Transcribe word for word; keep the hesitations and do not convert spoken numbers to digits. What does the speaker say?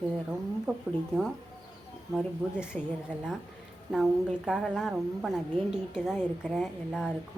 ரொம்ப பிடிக்கும் இந்த மாதிரி பூஜை செய்கிறதெல்லாம். நான் உங்களுக்காகலாம் ரொம்ப நான் வேண்டிக்கிட்டு தான் இருக்கிறேன் எல்லாருக்கும்.